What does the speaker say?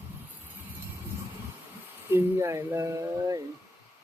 กินใหญ่เลย